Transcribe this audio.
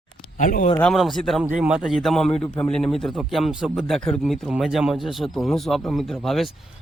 હાલો, રામ રામ, સીતારામ, જય માતાજી તમામ યુટ્યુબ ફેમિલીને મિત્રો. તો કેમ છો બધા ખેડૂત મિત્રો? મજામાં જશો? તો હું છું આપણો મિત્ર ભાવેશ.